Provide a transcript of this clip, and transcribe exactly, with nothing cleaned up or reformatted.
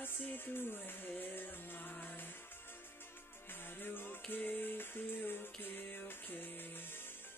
Sig du hader mig. Er det okay, det er okay, okay.